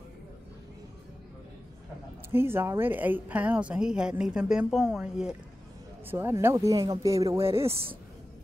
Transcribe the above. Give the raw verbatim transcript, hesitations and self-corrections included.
He's already eight pounds and he hadn't even been born yet. So I know he ain't gonna be able to wear this.